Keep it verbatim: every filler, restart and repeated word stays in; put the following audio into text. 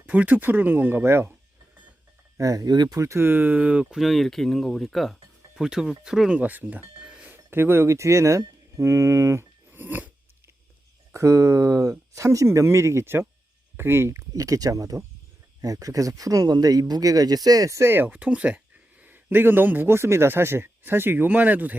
볼트 푸르는 건가 봐요. 예, 여기 볼트 구멍이 이렇게 있는 거 보니까 볼트 푸르는 것 같습니다. 그리고 여기 뒤에는 음, 그 삼십 몇 밀리겠죠? 그게 있겠지 아마도. 예, 그렇게 해서 푸르는 건데 이 무게가 이제 쇠, 쇠요. 통쇠. 근데 이건 너무 무겁습니다. 사실. 사실 요만 해도 돼요.